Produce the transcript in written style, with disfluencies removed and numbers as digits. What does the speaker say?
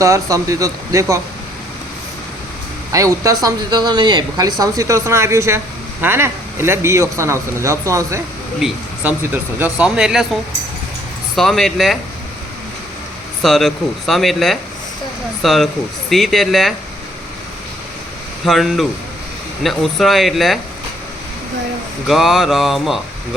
સમશીતોષ્ણ. દેખો, અહીં ઉત્તર સમશીતોષ્ણ નહીં આપ્યું, ખાલી સમશીતોષ્ણ આપ્યું છે, હા ને? એટલે બી ઓપ્શન આવશે. જવાબ શું આવશે? બી, સમશીતોષ્ણ. જો, સમ એટલે શું? સમ એટલે સરખું. સમ એટલે સરખું. શીત એટલે ઠંડુ ને ઉષ્ણ એટલે ગરમ.